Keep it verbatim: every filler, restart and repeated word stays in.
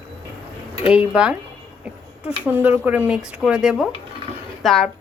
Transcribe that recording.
এইবার একটু সুন্দর করে মিক্সড করে দেব। তারপর।